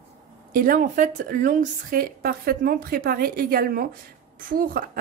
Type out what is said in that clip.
Et là, en fait, l'ongle serait parfaitement préparé également pour